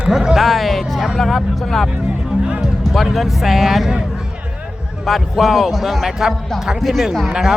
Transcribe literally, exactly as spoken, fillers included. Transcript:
ได้แชมป์แล้วครับสำหรับบอลเงินแสน บ้านเข้าเมืองแม็กครับ ครั้งที่หนึ่งนะครับ